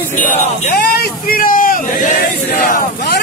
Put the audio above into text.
Jai Sriram. Jai Sriram.